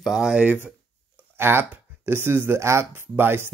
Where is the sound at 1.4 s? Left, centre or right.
Right.